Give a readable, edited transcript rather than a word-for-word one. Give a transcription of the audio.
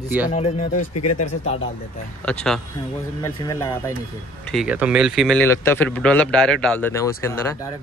जिसको नॉलेज नहीं होता स्पीकर तरह से तार डाल देता है। अच्छा। वो मेल फीमेल लगाता ही नहीं फिर। ठीक है, तो मेल फीमेल नहीं लगता फिर, मतलब डायरेक्ट डाल देते हैं वो इसके अंदर है।